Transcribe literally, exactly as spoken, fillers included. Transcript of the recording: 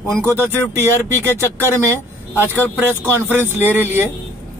उनको तो सिर्फ T R P के चक्कर में आजकल प्रेस कॉन्फ्रेंस ले रही है।